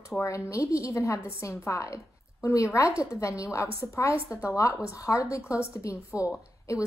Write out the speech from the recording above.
Tour and maybe even have the same vibe. When we arrived at the venue, I was surprised that the lot was hardly close to being full. It was